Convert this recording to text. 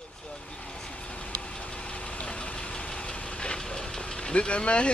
Did that man hit?